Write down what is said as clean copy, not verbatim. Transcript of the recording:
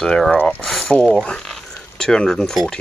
There are four 240